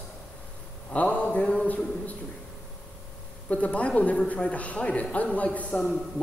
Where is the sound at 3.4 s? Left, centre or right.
Left.